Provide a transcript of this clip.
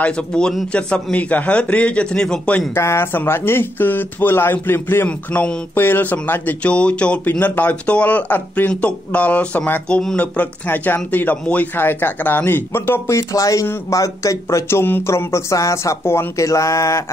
94 70 MHz រាជធានីភ្នំពេញ។ ការសម្រេចនេះគឺធ្វើឡើងភ្លាមៗក្នុងពេលសម្ដេចតេជោចូលពិនិត្យដោយផ្ទាល់ឥតព្រៀងទុកដល់សមាគមនៅព្រឹកថ្ងៃច័ន្ទទី11ខែកក្កដានេះ។ បន្ទាប់ពីថ្លែងបើកកិច្ចប្រជុំក្រុមប្រឹក្សាសហព័ន្ធកីឡា